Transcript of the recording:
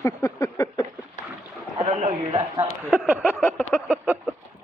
I don't know, you're not out there.